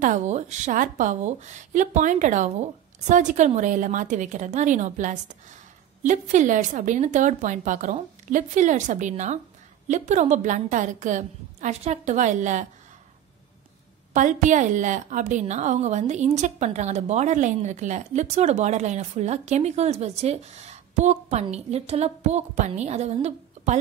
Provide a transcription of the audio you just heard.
ஷார்ப்பாவோ இல்லை பாயிண்டடாவோ சர்ஜிக்கல் முறையில் மாற்றி வைக்கிறது தான் ரினோபிளாஸ்ட். லிப் ஃபில்லர்ஸ் அப்படின்னு தேர்ட் பாயிண்ட் பார்க்குறோம். லிப் ஃபில்லர்ஸ் அப்படின்னா லிப்பு ரொம்ப பிளண்ட்டாக இருக்குது, அட்ராக்டிவாக இல்லை, பல்பியாக இல்லை அப்படின்னா அவங்க வந்து இன்ஜெக்ட் பண்ணுறாங்க. அந்த பார்டர் லைன் இருக்குல்ல, லிப்ஸோட பார்டர் லைனை ஃபுல்லாக கெமிக்கல்ஸ் வச்சு போக் பண்ணி, லிட்டரலாக போக் பண்ணி அதை வந்து